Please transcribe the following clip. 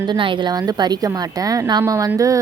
நான் இதில் வந்து பறிக்க மாட்டேன். நாம் வந்து.